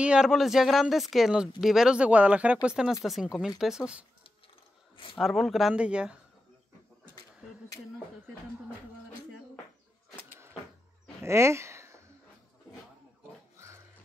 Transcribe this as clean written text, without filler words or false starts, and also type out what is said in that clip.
Árboles ya grandes que en los viveros de Guadalajara cuestan hasta 5,000 pesos. Árbol grande ya. Pero pues, ¿qué tanto no te va a dar ese árbol? ¿Eh?